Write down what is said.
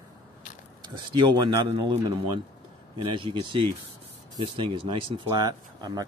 A steel one, not an aluminum one. And as you can see, this thing is nice and flat. I'm not